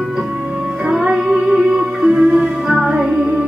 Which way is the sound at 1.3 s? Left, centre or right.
Centre.